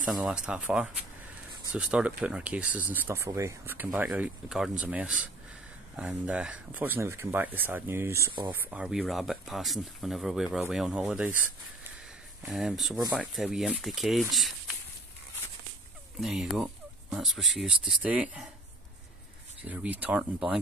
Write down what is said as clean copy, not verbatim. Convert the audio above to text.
In the last half hour. So we started putting our cases and stuff away. We've come back out, the garden's a mess. And unfortunately we've come back to sad news of our wee rabbit passing whenever we were away on holidays. So we're back to a wee empty cage. There you go, that's where she used to stay. She had a wee tartan blanket.